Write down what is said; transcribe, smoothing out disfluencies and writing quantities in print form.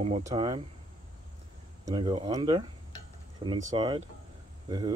One more time. Gonna go under from inside the hoop.